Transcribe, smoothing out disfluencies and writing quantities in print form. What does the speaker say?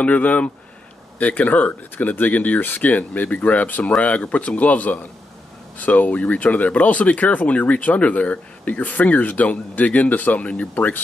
Under them, it can hurt. It's going to dig into your skin. Maybe grab some rag or put some gloves on. So you reach under there. But also be careful when you reach under there that your fingers don't dig into something and you break.